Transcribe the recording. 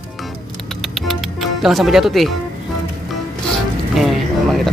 Jangan sampai jatuh, Tih. Nih, teman kita.